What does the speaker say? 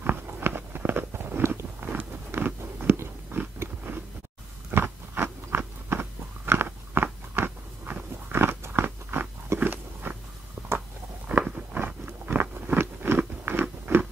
(no speech)